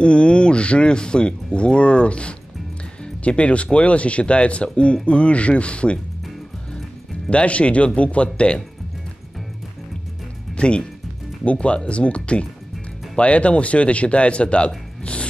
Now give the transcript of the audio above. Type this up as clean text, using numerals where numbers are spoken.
У, Ж, Ф. Worth. Теперь ускорилось и читается У, И, Ж, Ф. Дальше идет буква Т. Т. Буква, звук Т. Поэтому все это читается так.